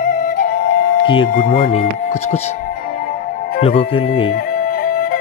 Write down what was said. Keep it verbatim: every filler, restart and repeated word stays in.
कि ये good morning कुछ कुछ लोगों के लिए।